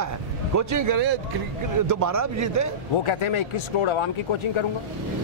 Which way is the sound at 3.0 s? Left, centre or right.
Left.